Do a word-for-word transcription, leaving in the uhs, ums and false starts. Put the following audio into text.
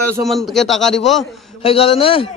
মানকে টকা দিব, সেইকাৰণে।